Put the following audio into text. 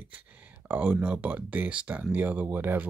Oh no, but this, that, and the other, whatever.